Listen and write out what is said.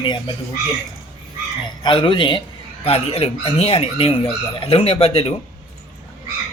နေမတူဘူးဖြစ်နေတာ။အဲဒါဆိုလို့ရှိရင်ဒါဒီအဲ့လိုအမြင့်ကနေအနင်းကိုရောက်သွားတယ်အလုံးနဲ့ပတ်သက်လို့။